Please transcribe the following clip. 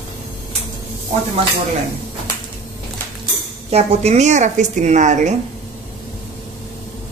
Ό,τι μας βολεύει. Και από τη μία ραφή στην άλλη.